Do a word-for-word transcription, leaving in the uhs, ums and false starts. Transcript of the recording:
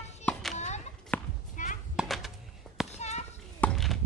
Mom. Cashew. Cashew.